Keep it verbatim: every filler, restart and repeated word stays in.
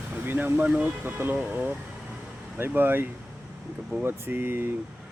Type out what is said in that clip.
Sabi ng manok, totoo. Bye bye. Thank you for watching.